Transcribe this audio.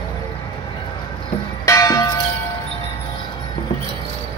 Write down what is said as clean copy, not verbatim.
(no speech)